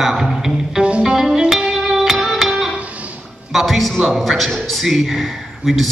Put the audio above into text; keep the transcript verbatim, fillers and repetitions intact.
About peace and love and friendship. See, we.